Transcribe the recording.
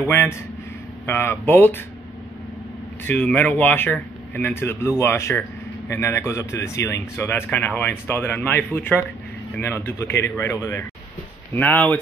Went bolt to metal washer and then to the blue washer, and then that goes up to the ceiling. So that's kind of how I installed it on my food truck, and then I'll duplicate it right over there. Now it's